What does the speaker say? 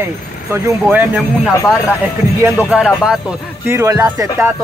Soy un bohemio en una barra, escribiendo garabatos, tiro el acetato.